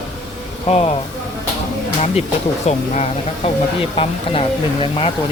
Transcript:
ท่อ น้ำดิบจะถูกส่งมานะครับ เข้ามาที่ปั๊มขนาด 1 แรงม้าตัว